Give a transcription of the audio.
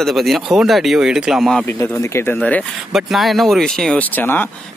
அது பார்த்தீங்கன்னா Honda deo எடுக்கலாமா அப்படின்றது வந்து கேட்டிருந்தாரு. பட் நான் என்ன ஒரு விஷயம் யோசிச்சேன்னா,